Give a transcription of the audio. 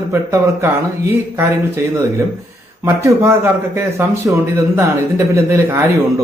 പെട്ടവർക്കാണ് ഈ കാര്യങ്ങൾ ചെയ്യുന്നതെങ്കിലും മറ്റു വിഭാഗക്കാർക്കൊക്കെ സംശയമുണ്ട്, ഇതെന്താണ്, ഇതിന്റെ പിന്നിൽ എന്തെങ്കിലും കാര്യമുണ്ടോ?